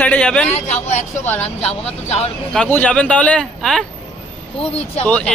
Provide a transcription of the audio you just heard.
সাইডে যাবেন? হ্যাঁ, যাবো 100 বার আমি যাবো, আমার তো যাওয়ার খুব কাকু যাবেন তাহলে? হ্যাঁ, খুব ইচ্ছা। তো।